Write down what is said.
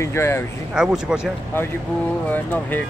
Ew jî. Ew bo çi baş e? Ew jî bo nav hêka.